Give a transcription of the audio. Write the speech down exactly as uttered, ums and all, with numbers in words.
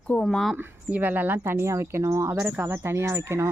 Coma இவளெல்லாம் தனியாக வைக்கணும், அவரைக்காவை தனியாக வைக்கணும்.